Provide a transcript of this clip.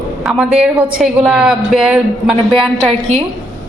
আমাদের হচ্ছে এগুলা মানে ব্যান্ড আর কি।